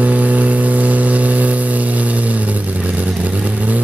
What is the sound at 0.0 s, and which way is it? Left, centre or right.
Vehicle, right.